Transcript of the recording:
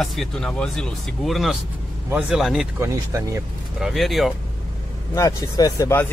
Rasvjetu na vozilu, sigurnost vozila nitko ništa nije provjerio. Znači, sve se bazira.